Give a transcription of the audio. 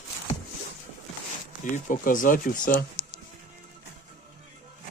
І показати усе.